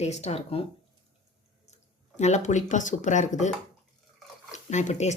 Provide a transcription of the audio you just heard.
டேஸ்ட்டாக இருக்கும். நல்லா புளிப்பாக சூப்பராக இருக்குது. நான் இப்போ டேஸ்ட்.